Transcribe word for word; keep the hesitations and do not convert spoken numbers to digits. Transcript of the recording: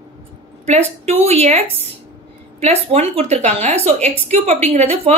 plus two x plus one கொடுத்துருக்காங்க. So X cube அப்படிங்கிறது.